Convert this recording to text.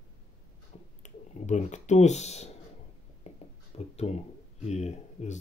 Бенктос, потом и.